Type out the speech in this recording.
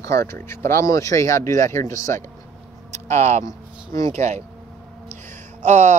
cartridge. But I'm going to show you how to do that here in just a second. Okay.